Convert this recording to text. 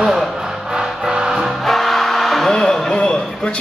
Boa. Boa, boa.